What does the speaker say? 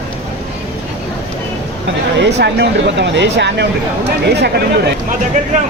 ఏసి ఆడనే ఉండ్రి, కొంతమంది ఏసి ఆడనే ఉండ్రి, ఏసి అక్కడ ఉండ్రి. మా దగ్గరికి.